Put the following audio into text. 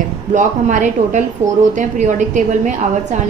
Block हमारे total 4 होते हैं पीरियोडिक टेबल में, आवर्त सारणी।